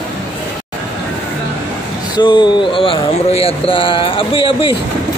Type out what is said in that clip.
So अब हाम्रो यात्रा अबै अबै।